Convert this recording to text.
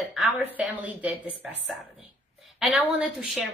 Our family did this past Saturday. And I wanted to share.